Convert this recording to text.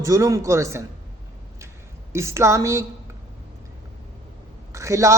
জুলুম করেছেন। ইসলামিক।